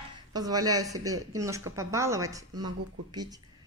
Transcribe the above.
Позволяю себе немножко побаловать, могу купить.